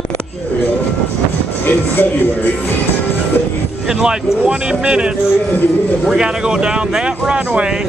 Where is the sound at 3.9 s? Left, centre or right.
Centre.